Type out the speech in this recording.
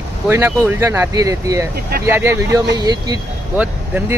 कोई ना कोई उलझन आती रहती है। अभी यार ये वीडियो में ये चीज़ बहुत गंदी।